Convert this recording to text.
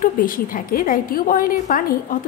বেশি থাকে, তাই টিউবওয়েলের পানি অত।